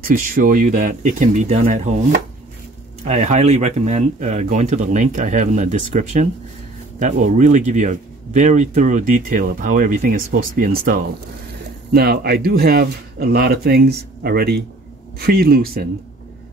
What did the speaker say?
To show you that it can be done at home, I highly recommend going to the link I have in the description. That will really give you a very thorough detail of how everything is supposed to be installed. Now, I do have a lot of things already pre-loosened.